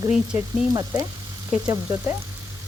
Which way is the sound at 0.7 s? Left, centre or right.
Centre.